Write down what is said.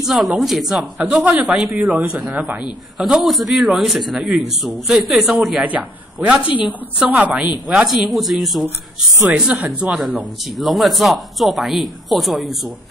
之后溶解之后，很多化学反应必须溶于水才能反应，很多物质必须溶于水才能运输。所以对生物体来讲，我要进行生化反应，我要进行物质运输，水是很重要的溶剂，溶了之后做反应或做运输。